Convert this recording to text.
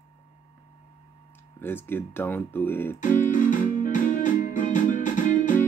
Let's get down to it.